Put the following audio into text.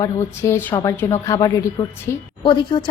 হচ্ছে সবার জন্য খাবার রেডি করছি। ওদিকে হচ্ছে।